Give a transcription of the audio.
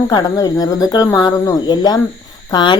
കടന്നു വരുന്നു, ഋതുക്കൾ മാറുന്നു, എല്ലാം കാലം.